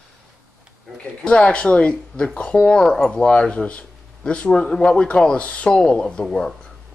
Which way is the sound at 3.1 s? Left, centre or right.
Left.